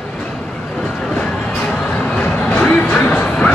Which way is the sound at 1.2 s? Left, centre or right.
Centre.